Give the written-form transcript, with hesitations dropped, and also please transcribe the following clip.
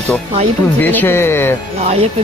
Tu No, io penso che invece. No, io.